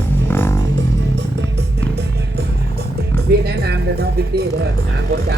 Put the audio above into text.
พี่แนะนำเลยน้องพิตตี้เด้อหาคนดัง